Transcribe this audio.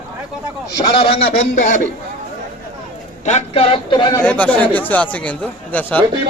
সারা ভাঙা বন্ধ হবে, টাটকা রক্ত ভাঙা বন্ধ এই পাশে হবে। কিছু আছে কিন্তু দেশাল। প্রতি।